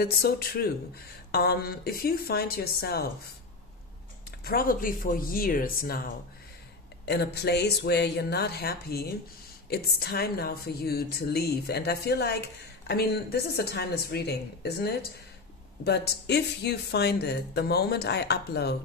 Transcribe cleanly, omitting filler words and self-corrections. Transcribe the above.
It's so true. If you find yourself probably for years now in a place where you're not happy, it's time now for you to leave. And I feel like, I mean, this is a timeless reading, isn't it? But if you find it the moment I upload